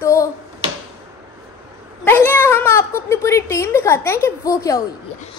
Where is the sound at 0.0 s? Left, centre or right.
Centre.